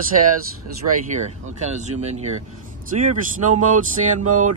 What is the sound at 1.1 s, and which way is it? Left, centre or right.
Speech, centre.